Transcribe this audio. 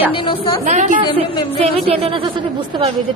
না না, semi tendinosus তুই বুঝতে পারবি যে।